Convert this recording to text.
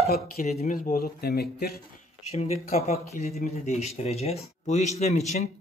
Kapak kilidimiz bozuk demektir. Şimdi kapak kilidimizi değiştireceğiz. Bu işlem için